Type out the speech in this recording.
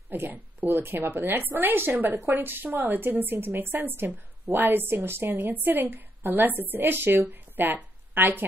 Again, Ulla came up with an explanation, but according to Shmuel, it didn't seem to make sense to him why distinguish standing and sitting unless it's an issue that I can't.